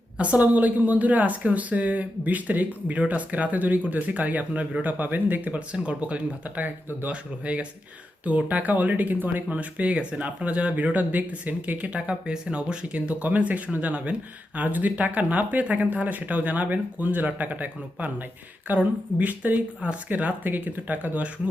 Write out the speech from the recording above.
আসসালামু আলাইকুম বন্ধুরা, আজকে হচ্ছে 20 তারিখ। ভিডিওটা আজকে রাতে তৈরি করতেছি, কালকে আপনারা ভিডিওটা পাবেন। দেখতে পাচ্ছেন গর্ভকালীন ভাতার টাকা কিন্তু দেওয়া শুরু হয়ে গেছে। তো টাকা অলরেডি কিন্তু অনেক মানুষ পেয়ে গেছেন। আপনারা যারা ভিডিওটা দেখতেছেন কে কে টাকা পেয়েছেন অবশ্যই কিন্তু কমেন্ট সেকশনে জানাবেন। আর যদি টাকা না পেয়ে থাকেন তাহলে সেটাও জানাবেন কোন জেলার টাকাটা এখনও পান নাই। কারণ 20 তারিখ আজকে রাত থেকে কিন্তু টাকা দেওয়া শুরু।